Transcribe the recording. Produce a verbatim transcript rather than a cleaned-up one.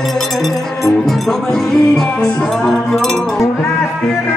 No me digas adiós. Las tierras.